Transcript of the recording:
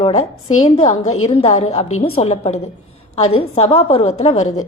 சேர்ந்து அங்க இருந்தாரு அப்படின்னு சொல்லப்படுது. அது சபா பருவத்துல வருது.